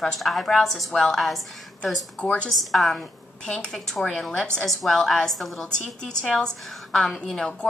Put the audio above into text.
Brushed eyebrows, as well as those gorgeous pink Victorian lips, as well as the little teeth details. You know,